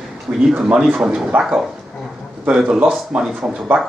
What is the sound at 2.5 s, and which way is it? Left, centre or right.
Speech, centre.